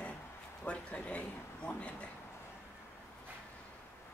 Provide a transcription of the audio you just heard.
Oricărei monede.